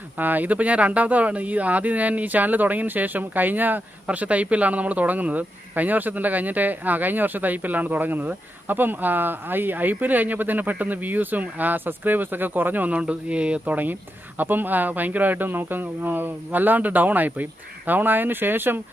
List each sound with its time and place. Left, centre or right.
0.2 s speech: right
13.0 s speech: right